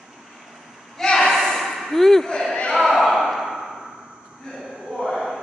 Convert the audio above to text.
Yes! Woo. Good job. Good boy.